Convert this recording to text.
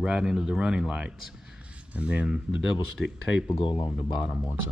Right into the running lights, and then the double stick tape will go along the bottom once.